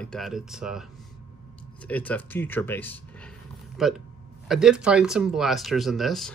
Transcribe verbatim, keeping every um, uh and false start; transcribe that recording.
Like that. It's uh, it's a future base. But I did find some blasters in this.